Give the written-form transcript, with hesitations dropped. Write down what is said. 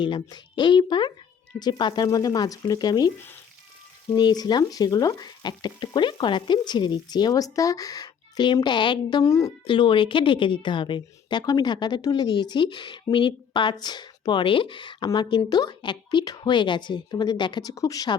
নিলাম। এইবার যে পাতার মধ্যে মাছগুলোকে আমি নিয়েছিলাম সেগুলো একটা একটা করে কড়াতে ছেড়ে দিচ্ছি। এই অবস্থা ফ্লেমটা একদম লো রেখে ঢেকে দিতে হবে। দেখো আমি ঢাকাটা তুলে দিয়েছি। মিনিট 5 পরে আমার কিন্তু এক পিঠ হয়ে গেছে। তোমাদের দেখাচ্ছি খুব।